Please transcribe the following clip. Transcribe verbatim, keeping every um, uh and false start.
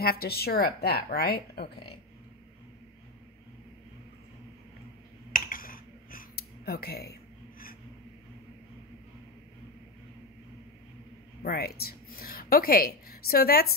Have to shore up that, right? Okay. Okay. Right. Okay, so that's